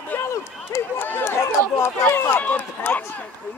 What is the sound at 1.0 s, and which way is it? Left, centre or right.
Speech, left.